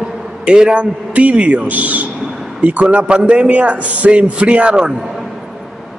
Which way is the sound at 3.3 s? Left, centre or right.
Right.